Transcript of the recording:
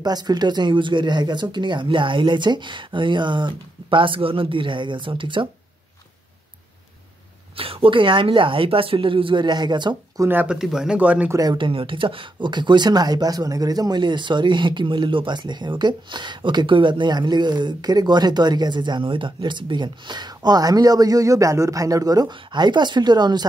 Pass filter चाहिँ use गरिरहेका छौँ, किनकि हामीले हाईलाई चाहिँ पास गर्न दिइरहेका छौँ, ठिक छ। ओके, यहाँ हामीले high pass filter use गरिरहेका छौँ, कुनै आपत्ति भएन, गर्ने कुरा एउटै नै हो, ठिक छ। ओके, क्वेसनमा हाई पास भनेको रहेछ, मैले सरी कि मैले लो पास लेखेँ। ओके ओके, कोही बात नहीं, हामीले के अरे गर्ने तरिका चाहिँ जानु है त। Let's begin. हामीले अब यो भ्यालुहरू फाइन्ड आउट गऱ्यौँ high pass filter अनुसार।